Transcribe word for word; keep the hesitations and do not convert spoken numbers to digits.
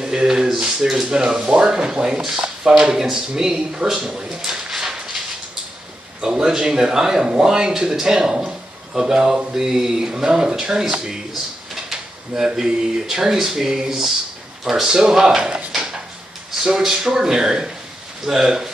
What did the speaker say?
Is there's been a bar complaint filed against me personally, alleging that I am lying to the town about the amount of attorney's fees, that the attorney's fees are so high, so extraordinary, that